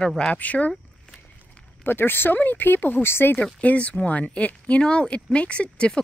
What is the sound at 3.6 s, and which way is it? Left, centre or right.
Speech, left.